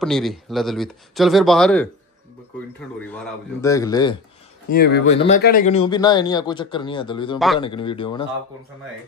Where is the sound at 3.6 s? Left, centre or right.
Centre.